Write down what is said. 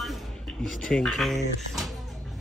These tin cans.